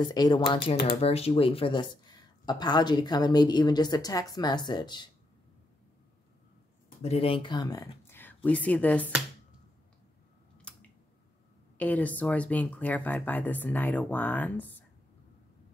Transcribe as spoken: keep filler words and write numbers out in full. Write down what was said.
This Eight of Wands here in the reverse, you waiting for this apology to come and maybe even just a text message. But it ain't coming. We see this Eight of Swords being clarified by this Knight of Wands.